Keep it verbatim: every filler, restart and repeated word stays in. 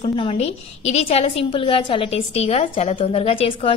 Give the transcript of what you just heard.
చేసుకుంటున్నామండి. ఇది చాలా సింపుల్గా, చాలా టేస్టీగా, చాలా తొందరగా చేసుకోవచ్చు.